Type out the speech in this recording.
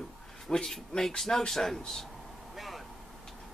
Which makes no sense.